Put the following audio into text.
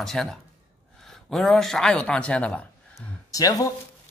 签的。我跟你说啥有当签的吧？前锋。